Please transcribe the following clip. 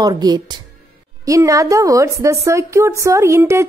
NOR gate. In other words, the circuits are